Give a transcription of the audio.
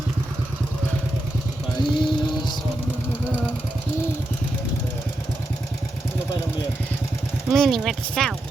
สบายดี บ่ไปโรงเรียน มื้อนี้วันเสาร์